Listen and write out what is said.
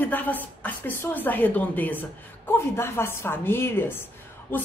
Convidava as pessoas da redondeza, convidava as famílias, os